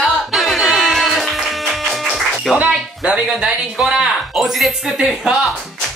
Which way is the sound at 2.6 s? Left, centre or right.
Right.